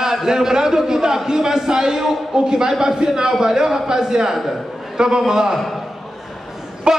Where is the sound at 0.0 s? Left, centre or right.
Centre.